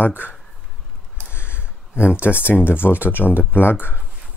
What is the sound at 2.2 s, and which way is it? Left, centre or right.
Speech, left.